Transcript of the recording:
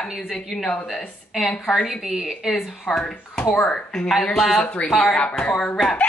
Music, you know this. And Cardi B is hardcore. I love hardcore rap.